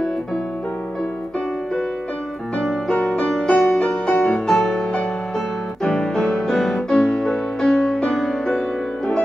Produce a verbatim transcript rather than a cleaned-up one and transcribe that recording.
(no speech)